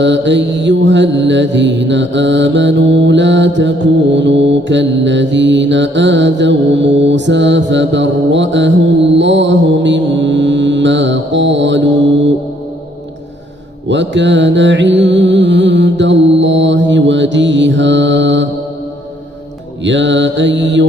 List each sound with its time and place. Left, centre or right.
0.0 s mantra: right
13.8 s music: right
19.8 s mantra: right